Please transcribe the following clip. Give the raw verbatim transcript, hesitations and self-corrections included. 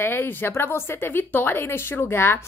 Para você ter vitória aí neste lugar.